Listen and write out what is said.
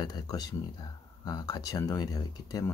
될 것입니다. 같이 연동이 되어 있기 때문에.